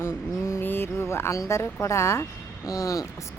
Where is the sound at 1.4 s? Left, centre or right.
Left.